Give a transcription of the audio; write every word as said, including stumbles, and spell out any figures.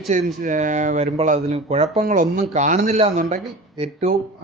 വരുമ്പോൾ അതിന് കുഴപ്പങ്ങളൊന്നും കാണുന്നില്ല എന്നുണ്ടെങ്കിൽ ഏറ്റവും.